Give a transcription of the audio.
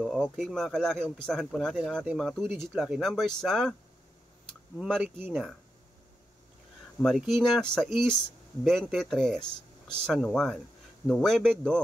Okay mga kalaki, umpisahan po natin ang ating mga 2-digit lucky numbers sa Marikina. Marikina 6-23, San Juan 9-2.